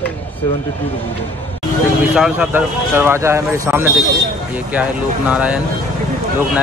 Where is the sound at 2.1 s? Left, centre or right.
Centre.